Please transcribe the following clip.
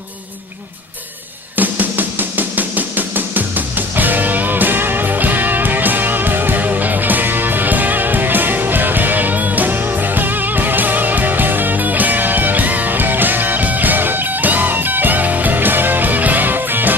(no speech)